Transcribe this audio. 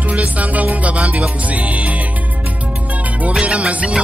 Tulesangawo nga bambi bakuze. Bw'obeera mazima.